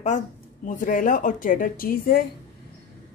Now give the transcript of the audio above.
पास mozzarella और cheddar चीज़ है।